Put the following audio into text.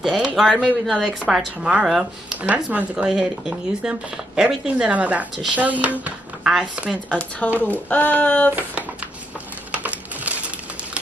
Or maybe no, they expire tomorrow, and I just wanted to go ahead and use them. Everything that I'm about to show you, I spent a total of